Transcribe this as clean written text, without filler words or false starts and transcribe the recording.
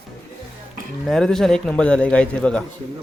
Marination एक number झालं आहे गाईज, हे बघा.